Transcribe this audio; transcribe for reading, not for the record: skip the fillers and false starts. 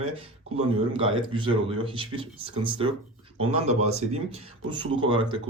Ve kullanıyorum. Gayet güzel oluyor. Hiçbir sıkıntısı da yok. Ondan da bahsedeyim. Bunu suluk olarak da